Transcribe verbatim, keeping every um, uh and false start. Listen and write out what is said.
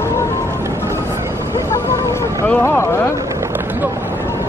A lot, eh?